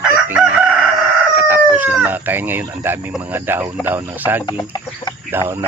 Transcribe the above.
Dating na katapos na makakain ngayon, ang daming mga dahon-dahon ng saging, dahon.